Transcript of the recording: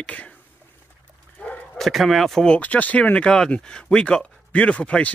To come out for walks just here in the garden. We got beautiful places.